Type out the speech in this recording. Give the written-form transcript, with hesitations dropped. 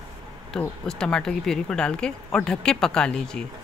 तो उस टमाटर की प्यूरी को डाल के और ढक के पका लीजिए।